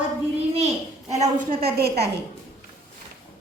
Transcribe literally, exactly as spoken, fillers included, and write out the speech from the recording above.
सावधगिरीने याला उष्णता देत आहे.